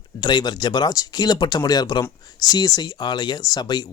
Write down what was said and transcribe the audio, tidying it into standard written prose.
driver Jebaraj, Keezhapattamudaiyarpuram CSI ஆலய சபை